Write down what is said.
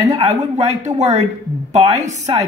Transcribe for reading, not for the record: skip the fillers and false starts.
And I would write the word bicycle.